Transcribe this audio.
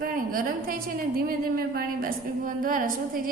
પાણી ગરમ થાય છે અને ધીમે ધીમે પાણી બાષ્પીભવન દ્વારા શું થઈ જાય?